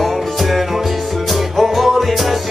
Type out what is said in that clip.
お店の椅子に放り出し。